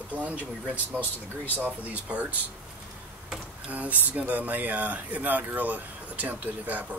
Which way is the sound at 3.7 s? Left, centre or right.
Right.